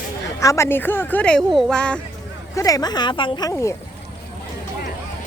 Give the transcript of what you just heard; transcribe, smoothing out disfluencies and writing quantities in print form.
เอาบัดนี้คือได้หูว่า คือได้มาหาฟังทางนี้